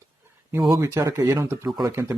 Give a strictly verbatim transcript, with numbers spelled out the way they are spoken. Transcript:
ನೀವು ಹೋಗಿ ವಿಚಾರಕ್ಕೆ ಏನು ಅಂತ ತಿಳ್ಕೊಳ್ಳೋಕೆ ಅಂತ.